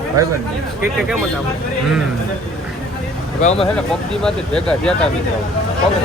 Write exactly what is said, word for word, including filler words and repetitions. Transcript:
ભાઈબંધ. કે કે કેમ હતા આપણે? હમ હવે અમે છે ને પબજી માંથી જ ભેગા થયા હતા મિત્રો.